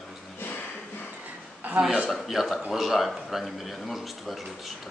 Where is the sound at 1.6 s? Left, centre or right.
Right.